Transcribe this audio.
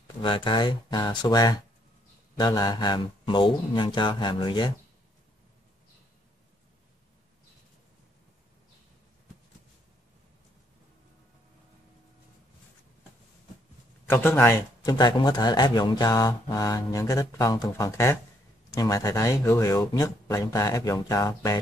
Và cái số 3 đó là hàm mũ nhân cho hàm lượng giác. Công thức này chúng ta cũng có thể áp dụng cho những cái tích phân từng phần khác, nhưng mà thầy thấy hữu hiệu nhất là chúng ta áp dụng cho.